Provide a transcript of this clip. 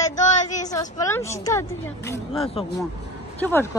Două zile să o spălăm și toate. Lasă acum. Ce faci cu